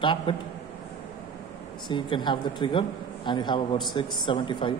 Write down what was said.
Tap it, so you can have the trigger and you have about 675.